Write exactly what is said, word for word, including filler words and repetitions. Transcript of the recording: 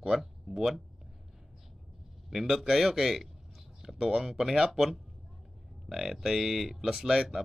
Kuan, buwan. Nindot kayo kay ato ang panihapon na itay flashlight na.